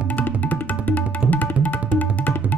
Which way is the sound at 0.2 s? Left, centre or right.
Left.